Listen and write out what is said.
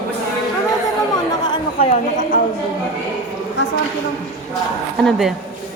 Ano ba naman? Naka-ano kayo? Naka-album. Kaso ang pinang Ano ba?